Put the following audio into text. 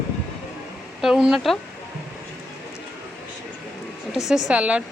এটার ওড়নাটা, এটা হচ্ছে স্যালাড।